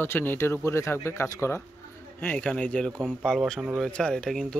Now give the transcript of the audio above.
হচ্ছে নেটের উপরে থাকবে কাজ করা। হ্যাঁ, এখানে যেরকম পাল বসানো রয়েছে। আর এটা কিন্তু